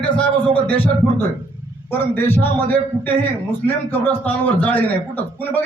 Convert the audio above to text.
साहेबासोबत देशात फिरतोय, पण देशामध्ये कुठेही मुस्लिम कब्रस्तानवर जाळी नाही कुठंच. कुणी बघितलं?